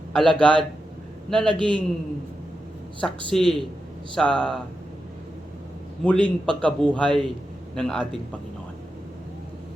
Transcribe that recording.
Alagad na naging saksi sa muling pagkabuhay ng ating Panginoon.